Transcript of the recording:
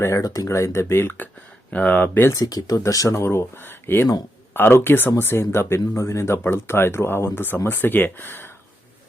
2 ತಿಂಗಳ ಹಿಂದೆ ಬೇಲ್ ಸಿಕ್ಕಿತ್ತು. ದರ್ಶನ್ ಅವರು ಏನು ಆರೋಗ್ಯ ಸಮಸ್ಯೆಯಿಂದ, ಬೆನ್ನು ನೋವಿನಿಂದ ಬಳಲ್ತಾ ಇದ್ರು. ಆ ಒಂದು ಸಮಸ್ಯೆಗೆ.